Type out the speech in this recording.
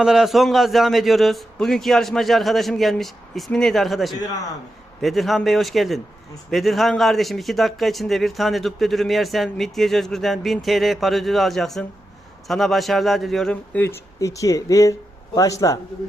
Son gaz devam ediyoruz. Bugünkü yarışmacı arkadaşım gelmiş. İsmi neydi arkadaşım? Bedirhan abi. Bedirhan Bey, hoş geldin. Bedirhan kardeşim, 2 dakika içinde bir tane duble dürüm yersen Midyeci Özgür'den 1000 TL para ödülü alacaksın. Sana başarılar diliyorum. 3, 2, 1, başla.